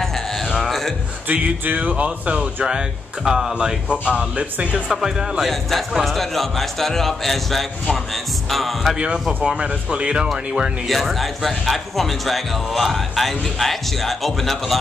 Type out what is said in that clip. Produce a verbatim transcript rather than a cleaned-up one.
I have. Uh, do you do also drag, uh, like uh, lip sync and stuff like that? Like yes, that's where I started off. I started off as drag performance. Um, Have you ever performed at Esqueleto or anywhere in New York? yes, I drag, I perform in drag a lot. I do, I actually I open up a lot.